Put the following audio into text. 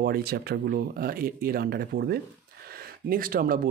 এই চ্যাপ্টারগুলো এর আন্ডারে পড়বে। নেক্সট আমরা।